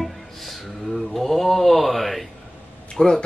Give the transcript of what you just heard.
すごい。これは。